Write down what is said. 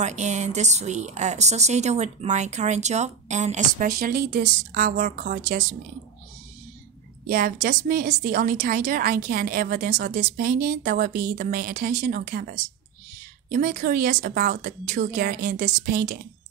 In this way, associated with my current job and especially this artwork called Jasmine. Yeah, Jasmine is the only title I can ever think of this painting that will be the main attention on canvas. You may be curious about the two girls in this painting.